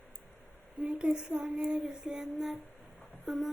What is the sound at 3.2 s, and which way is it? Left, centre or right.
Speech, centre.